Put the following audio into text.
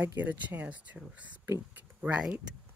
I get a chance to speak, right?